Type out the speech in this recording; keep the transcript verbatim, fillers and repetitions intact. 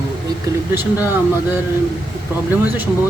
এই ক্যালিব্রেশনটা আমাদের প্রবলেম হয়েছে সম্ভবত।